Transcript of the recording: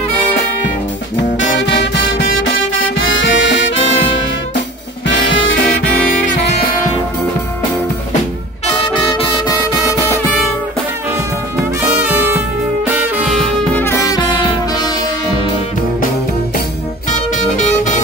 (no speech)